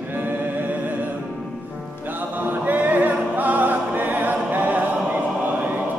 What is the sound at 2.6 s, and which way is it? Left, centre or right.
Music, right.